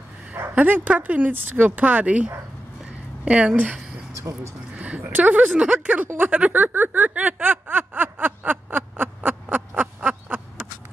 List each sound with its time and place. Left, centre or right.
0.6 s a woman's voice: right
4.7 s a sound: right
5.1 s speech: right
6.1 s speech: right
6.4 s speech: centre
6.7 s a sound: right